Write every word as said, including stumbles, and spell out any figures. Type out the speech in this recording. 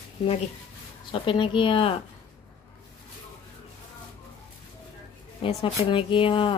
Lagi. Suapin lagi ya. Ya, suapin lagi ya.